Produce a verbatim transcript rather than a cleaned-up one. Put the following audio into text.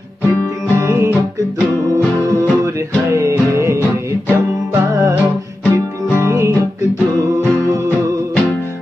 कितनी दूर है चंबा, कितनी दूर।